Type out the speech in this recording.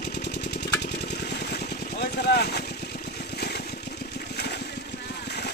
Oi, sara.